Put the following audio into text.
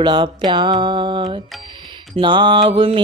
प्यार। नाव में।